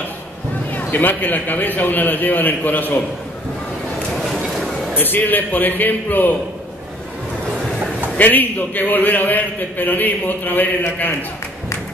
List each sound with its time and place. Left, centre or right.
0.7 s a man's voice: left
4.9 s a man's voice: left
8.2 s a man's voice: left